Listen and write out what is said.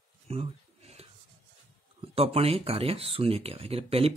બરાબર? તો પણ એ કાર્ય શૂન્ય કહેવાય. એટલે પહેલી.